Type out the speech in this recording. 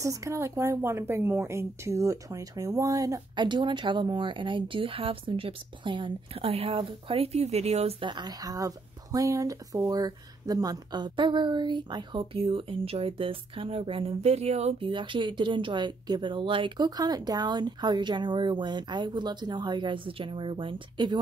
This is kind of like what I want to bring more into 2021. I do want to travel more, and I do have some trips planned. I have quite a few videos that I have planned for the month of February. I hope you enjoyed this kind of random video. If you actually did enjoy it, give it a like. Go comment down how your January went. I would love to know how you guys' January went. If you